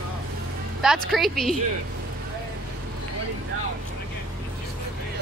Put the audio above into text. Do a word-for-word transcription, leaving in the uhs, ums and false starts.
That's creepy.